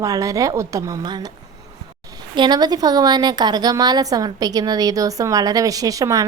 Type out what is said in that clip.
വളരെ ഉത്തമമാണ്. ഗണപതി ഭഗവാന് കറുകമാല സമർപ്പിക്കുന്നത് ഈ ദിവസം വളരെ വിശേഷമാണ്.